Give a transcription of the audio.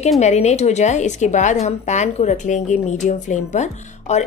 Chicken marinate हो जाए इसके बाद हम पैन को रख लेंगे मीडियम फ्लेम पर और।